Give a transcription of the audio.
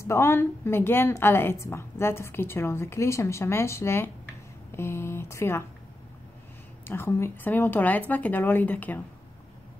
אצבעון מגן על האצבע, זה התפקיד שלו, זה כלי שמשמש לתפירה. אנחנו שמים אותו לאצבע כדי לא להידקר.